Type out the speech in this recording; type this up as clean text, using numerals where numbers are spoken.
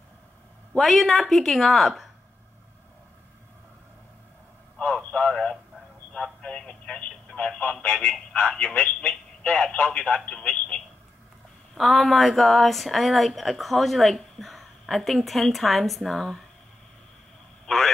Why you not picking up? Oh, sorry. I was not paying attention to my phone, baby. You missed me? Yeah, I told you not to miss me. Oh my gosh, I called you like I think 10 times now. Really?